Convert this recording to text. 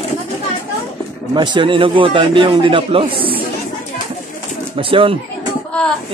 Masyon inugutan, biyong dinaplos. Masyon.